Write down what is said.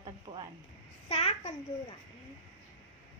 Tagpuan? Sa kanluran.